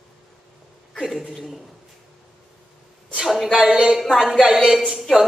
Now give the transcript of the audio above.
그대들은 천갈래 만갈래 찢겨.